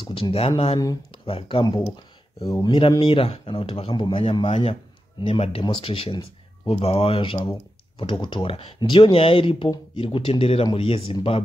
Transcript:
Kuti ndianani vakambomiramira kana kuti vakambomhanya mhanya nemademonstrations, vobva vauya zvavo votokutora. Ndiyo nyaya iripo iri kutenderera, mhuri yeZimbabwe.